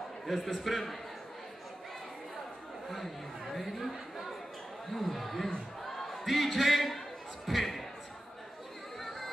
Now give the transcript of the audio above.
Jeste spremni? Are you ready? Oh, yeah. DJ, spin it.